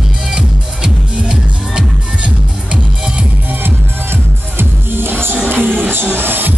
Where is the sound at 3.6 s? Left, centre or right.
Right.